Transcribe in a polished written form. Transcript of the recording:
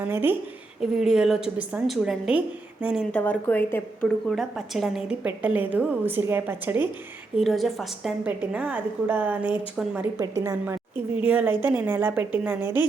అనేది ఈ వీడియోలో చూపిస్తాను చూడండి. నేను ఇంతవరకు అయితే ఎప్పుడు కూడా పచ్చడి అనేది పెట్టలేదు, ఉసిరికాయ పచ్చడి. ఈరోజే ఫస్ట్ టైం పెట్టిన, అది కూడా నేర్చుకొని మరీ పెట్టిన అనమాట. ఈ వీడియోలో అయితే నేను ఎలా పెట్టిన అనేది.